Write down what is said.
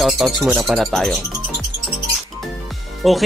Shoutouts muna pala tayo. Okay.